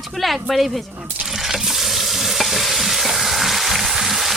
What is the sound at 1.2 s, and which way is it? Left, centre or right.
Stir, centre.